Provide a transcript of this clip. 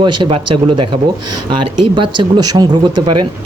বয়সের বাচ্চাগুলো দেখাবো। আর এই বাচ্চাগুলো সংগ্রহ করতে পারেন।